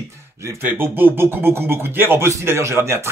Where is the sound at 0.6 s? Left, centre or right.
Right.